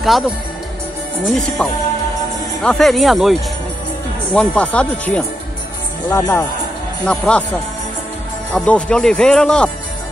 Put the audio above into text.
Mercado municipal. A feirinha à noite. O ano passado tinha. Lá na Praça Adolfo de Oliveira, lá.